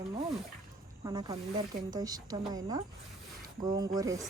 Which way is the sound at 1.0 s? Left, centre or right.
Centre.